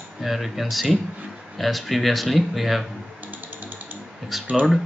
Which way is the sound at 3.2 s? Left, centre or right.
Right.